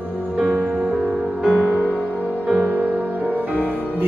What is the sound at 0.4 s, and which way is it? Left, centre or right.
Music, right.